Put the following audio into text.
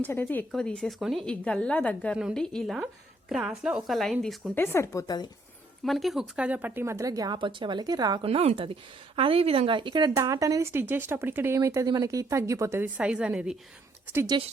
అనేది ఎక్కువ తీసేసుకొని ఈ గల్లా దగ్గర నుండి ఇలా క్రాస్లో ఒక లైన్ తీసుకుంటే సరిపోతుంది. మనకి హుక్స్ కాజా పట్టి మధ్యలో గ్యాప్ వచ్చే వాళ్ళకి రాకుండా ఉంటుంది. అదేవిధంగా ఇక్కడ డాట్ అనేది స్టిచ్ చేసేటప్పుడు ఇక్కడ ఏమవుతుంది, మనకి తగ్గిపోతుంది సైజ్ అనేది. స్టిచ్.